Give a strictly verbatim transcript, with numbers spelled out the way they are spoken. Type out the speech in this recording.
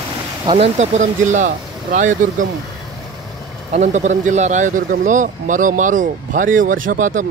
అనంతపురం జిల్లా రాయదుర్గం అనంతపురం జిల్లా రాయదుర్గంలో మరోమారు భారీ వర్షపాతం.